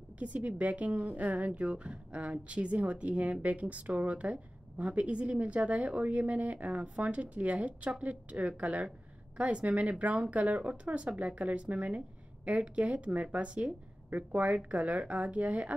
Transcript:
किसी भी बेकिंग जो चीज़ें होती हैं, बेकिंग स्टोर होता है, वहाँ पे इजीली मिल जाता है। और ये मैंने फॉन्डेंट लिया है चॉकलेट कलर का, इसमें मैंने ब्राउन कलर और थोड़ा सा ब्लैक कलर इसमें मैंने ऐड किया है, तो मेरे पास ये रिक्वायर्ड कलर आ गया है। अब।